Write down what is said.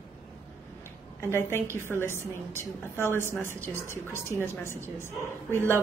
And I thank you for listening to Athala's messages, to Christina's messages. We love